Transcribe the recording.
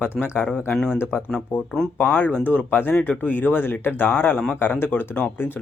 பார்த்தோம்னா கன்று வந்து பார்த்தோம்னா போட்டுரும். பால் வந்து ஒரு 18 to 20 litre தாராளமாக கறந்து கொடுத்துடும் அப்படின்னு சொல்லி.